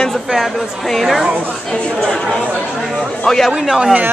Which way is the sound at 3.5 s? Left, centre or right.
Centre.